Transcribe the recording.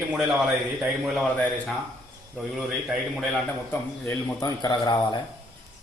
మూడేళ్ళ వాళ్ళ ఇది టైట్ మూడేళ్ళ వాళ్ళ తయారు చేసిన. ఇవి టైట్ మూడేళ్ళు అంటే మొత్తం ఏళ్ళు మొత్తం ఇక్కడ రావాలి.